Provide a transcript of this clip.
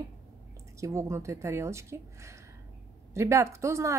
Такие вогнутые тарелочки. Ребят, кто знает,